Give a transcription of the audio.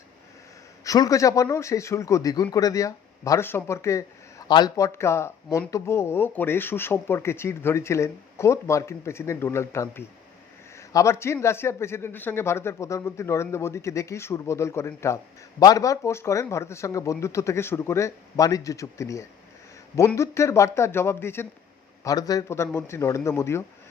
শুল্ক চাপানো, সেই শুল্ক দ্বিগুণ করে দেওয়া, ভারত সম্পর্কে আলপটকা মন্তব্য করে সুসম্পর্কে চির ধরেছিলেন খোদ মার্কিন প্রেসিডেন্ট ডোনাল্ড ট্রাম্পই। আবার চীন রাশিয়ার প্রেসিডেন্টের সঙ্গে ভারতের প্রধানমন্ত্রী নরেন্দ্র মোদীকে দেখেই সুর বদল করেন ট্রাম্প। বারবার পোস্ট করেন ভারতের সঙ্গে বন্ধুত্ব থেকে শুরু করে বাণিজ্য চুক্তি নিয়ে। বন্ধুত্বের বার্তার জবাব দিয়েছেন ভারতের প্রধানমন্ত্রী নরেন্দ্র মোদীও।